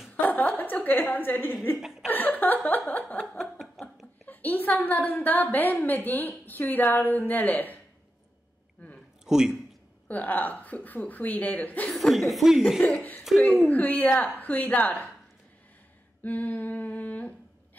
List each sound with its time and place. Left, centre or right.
0.1 s a sound: left
1.8 s chuckle: centre
2.0 s a woman's voice: left
9.2 s a man's voice: centre
10.0 s a woman's voice: left
11.9 s speech: centre
13.4 s a woman's voice: left
16.3 s humming: left